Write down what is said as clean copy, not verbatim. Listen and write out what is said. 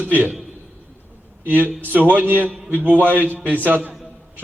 І сьогодні відбувають 50.